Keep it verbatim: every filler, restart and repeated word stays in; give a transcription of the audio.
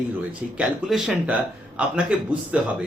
রয়েছে। এই ক্যালকুলেশনটা আপনাকে বুঝতে হবে।